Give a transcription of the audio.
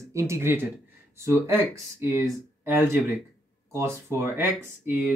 Integrated. So x is algebraic, cos 4x is.